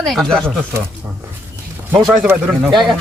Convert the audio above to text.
800। 900 আইছে ভাই, ধরুন।